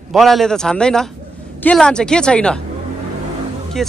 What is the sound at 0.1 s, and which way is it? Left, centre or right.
A man's voice, centre.